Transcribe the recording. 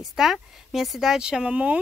Tá? Minha cidade chama